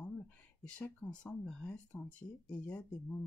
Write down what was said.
Et chaque ensemble reste entier et il y a des moments.